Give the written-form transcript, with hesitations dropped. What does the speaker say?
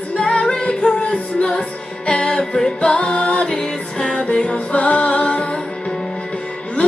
Merry Christmas, everybody's having fun.